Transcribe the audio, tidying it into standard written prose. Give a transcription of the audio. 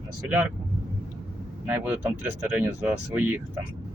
На солярку. Най буде там 300 гривень за своїх там.